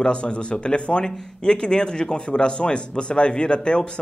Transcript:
Configurações do seu telefone e aqui dentro de configurações você vai vir até a opção